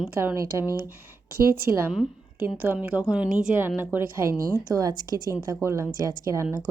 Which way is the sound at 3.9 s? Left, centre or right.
Right.